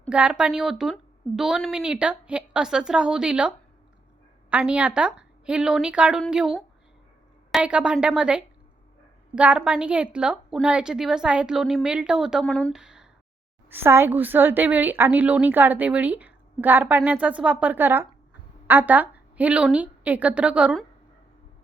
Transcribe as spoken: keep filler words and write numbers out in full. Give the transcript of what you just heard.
गार पाणी ओतून दोन मिनिटं हे असंच राहू दिलं आणि आता हे लोणी काढून घेऊ. एका भांड्यामध्ये गार पाणी घेतलं. उन्हाळ्याचे दिवस आहेत, लोणी मेल्ट होतं म्हणून साय घुसळते वेळी आणि लोणी काढते वेळी गार पाण्याचाच वापर करा. आता हे लोणी एकत्र करून.